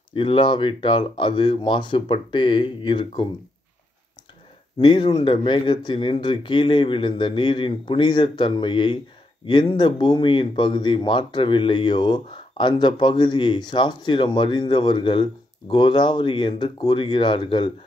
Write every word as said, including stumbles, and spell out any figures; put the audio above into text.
இல்லாவிட்டால் அது மாசுபட்டே இருக்கும். நீருண்ட மேகத்தினின்று கீழே விழுந்த நீரின் புனிதத்தன்மையை எந்த பூமியின் பகுதி மாற்றவில்லையோ அந்த பகுதியை சாஸ்திரம் அறிந்தவர்கள் கோதாவரி என்று கூறுகிறார்கள்.